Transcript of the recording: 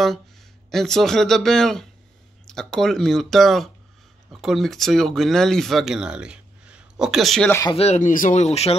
אין צורך לדבר, הכל מיותר, הכל מקצועי, אורגינלי וגינלי. אוקיי, אז שיהיה לה חבר מאזור ירושלים.